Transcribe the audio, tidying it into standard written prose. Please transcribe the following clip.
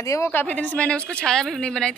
वो काफ़ी दिन से मैंने उसको छाया भी नहीं बनाई थी।